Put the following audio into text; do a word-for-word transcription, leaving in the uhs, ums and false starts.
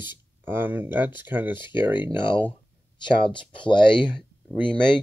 Um, that's kind of scary, no. Child's Play remake.